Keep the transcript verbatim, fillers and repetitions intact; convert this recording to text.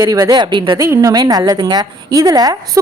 எறிவது அப்படின்றது இன்னுமே நல்லதுங்க. இதுல.